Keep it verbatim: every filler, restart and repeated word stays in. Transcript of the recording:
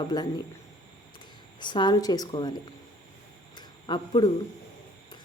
ప్రాబ్లాన్ని solve చేసుకోవాలి. అప్పుడు.